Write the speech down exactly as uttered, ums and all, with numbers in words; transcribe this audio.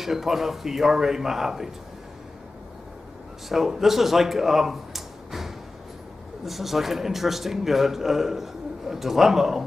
Panov ki yarei mahabit. So this is like um, this is like an interesting uh, uh, dilemma.